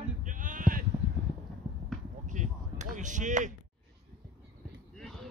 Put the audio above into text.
Okay. Oh, shit.